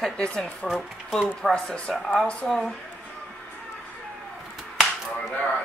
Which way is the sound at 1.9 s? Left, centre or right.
Centre.